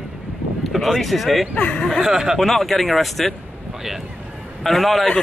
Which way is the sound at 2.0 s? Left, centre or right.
Centre.